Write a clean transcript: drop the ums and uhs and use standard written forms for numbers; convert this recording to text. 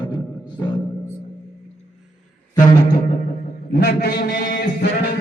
Sadhu, Sadhu. Natthi me saraṇaṃ.